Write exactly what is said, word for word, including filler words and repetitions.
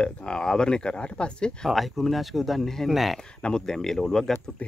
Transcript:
ආවරණය කරාට පස්සේ ආයි කෘමිනාශක යොදන්නේ නැහැ. නෑ. නමුත් දැන් මේ එළවලුවක් ගත්තොත්.